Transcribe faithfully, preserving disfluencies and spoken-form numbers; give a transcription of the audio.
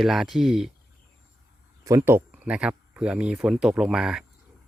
ลาที่ ฝนตกนะครับเผื่อมีฝนตกลงมา